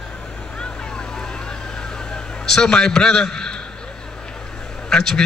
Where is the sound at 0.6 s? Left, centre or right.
Centre.